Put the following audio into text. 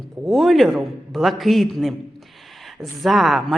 Кольором блакитним. За